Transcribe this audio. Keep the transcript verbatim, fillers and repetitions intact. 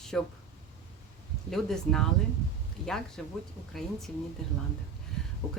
Щоб люди знали, як живуть українці в Нідерландах.